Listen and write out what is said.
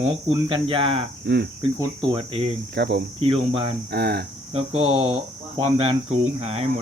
มอกุลกัญญา อืม เป็นคนตรวจเอง ครับผม ที่โรงพยาบาล อ่า แล้วก็ความดันสูงหายหมด